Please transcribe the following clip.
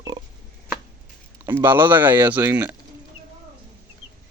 ভালো জায়গায় আছে।